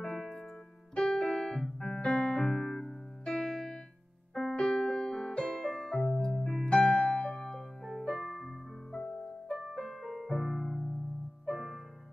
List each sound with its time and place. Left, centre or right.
0.0 s music: centre
0.9 s keyboard: centre
2.0 s music: centre
2.4 s keyboard: centre
4.3 s music: centre
5.3 s keyboard: centre
6.6 s piano: centre
9.8 s music: centre